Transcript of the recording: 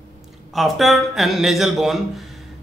After a nasal bone,